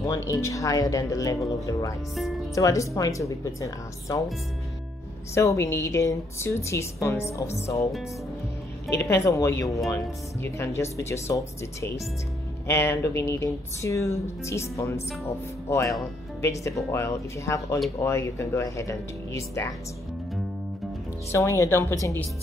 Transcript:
1 inch higher than the level of the rice. So at this point, we'll be putting our salt. So we'll be needing 2 teaspoons of salt. It depends on what you want. You can just put your salt to taste. And we'll be needing 2 teaspoons of oil, vegetable oil. If you have olive oil, you can go ahead and use that. So when you're done putting these